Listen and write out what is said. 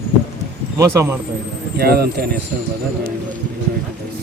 ಮೋಸ ಮಾಡ್ತಾ ಇದ್ದಾರೆ. ಯಾರಂತ ಏನು ಹೆಸರು?